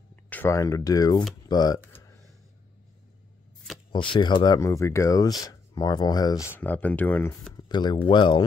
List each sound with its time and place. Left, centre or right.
0.1 s speech: centre
3.9 s speech: centre